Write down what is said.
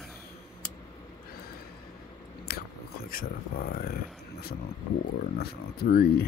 Couple of clicks out of 5. Nothing on 4, nothing on 3.